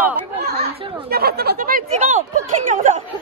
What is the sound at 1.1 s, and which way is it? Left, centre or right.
A woman's voice, right.